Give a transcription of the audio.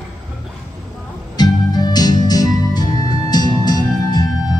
(no speech)